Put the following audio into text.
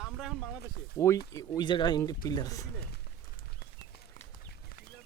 আমরা এখন বাংলাদেশে। ওই ওই জায়গায় পিলার।